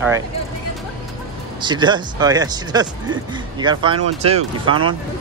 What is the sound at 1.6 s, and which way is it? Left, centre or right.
Speech, centre.